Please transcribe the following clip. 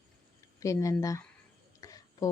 പിന്നെന്താ?